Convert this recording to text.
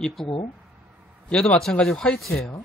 이쁘고, 얘도 마찬가지로 화이트예요.